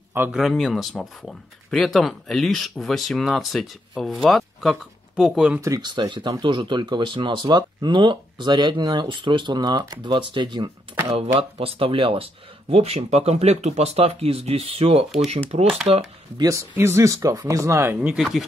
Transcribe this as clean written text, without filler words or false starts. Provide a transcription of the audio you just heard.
Огроменный смартфон. При этом лишь 18 Ватт, как Poco M3, кстати, там тоже только 18 Ватт, но зарядное устройство на 21 Ватт поставлялось. В общем, по комплекту поставки здесь все очень просто, без изысков, не знаю, никаких.